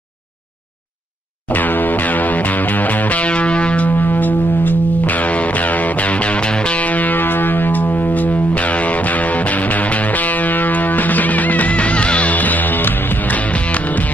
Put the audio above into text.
(no speech)